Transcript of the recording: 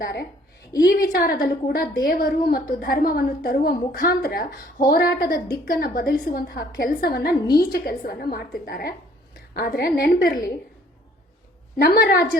ಈ ವಿಚಾರದಲ್ಲೂ ಕೂಡ ದೇವರು ಮತ್ತು ಧರ್ಮವನ್ನು ತರುವ ಮುಖಾಂತರ ಹೋರಾಟದ ದಿಕ್ಕನ್ನು ಬದಲಿಸುವಂತಹ ಕೆಲಸವನ್ನ, ನೀಚ ಕೆಲಸವನ್ನ ಮಾಡ್ತಿದ್ದಾರೆ. ಆದ್ರೆ ನೆನಪಿರ್ಲಿ, ನಮ್ಮ ರಾಜ್ಯ.